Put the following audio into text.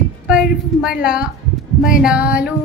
पर्व मना लो।